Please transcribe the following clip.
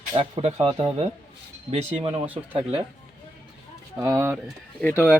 এক ফোঁটা খাওয়াতে হবে বেশি মানে অসুখ থাকলে। আর এটাও।